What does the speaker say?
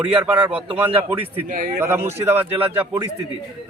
হরিহরপাড়ার বর্তমান যা পরিস্থিতি তথা মুর্শিদাবাদ জেলার যা পরিস্থিতি,